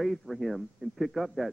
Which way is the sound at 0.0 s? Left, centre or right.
Centre.